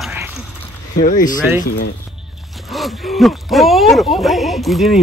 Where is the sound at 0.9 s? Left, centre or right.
Left.